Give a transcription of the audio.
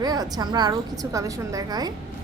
আচ্ছা, আমরা আরও কিছু কালেকশন দেখাই।